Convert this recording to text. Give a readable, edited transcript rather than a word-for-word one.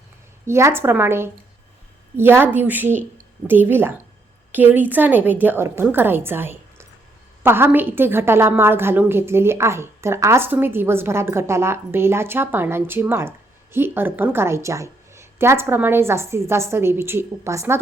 याचप्रमाणे या दिवशी देवीला केळीचा नैवेद्य अर्पण करायचा आहे. पहा, मी इथे घटाला माळ घालून घेतलेली आहे. तर आज तुम्ही दिवसभरात घटाला बेलाच्या पानांची माळ ही अर्पण करायची आहे. त्याचप्रमाणे जास्तीत जास्त देवीची उपासना.